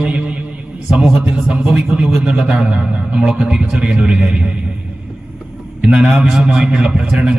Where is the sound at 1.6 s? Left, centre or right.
Centre.